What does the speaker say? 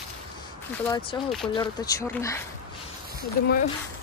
Була цього кольору та чорна. Я думаю,